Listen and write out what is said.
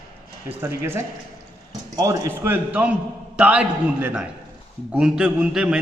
इस तरीके से, और इसको एकदम टाइट गूंद लेना है। गूंदते गूंदते मैंने।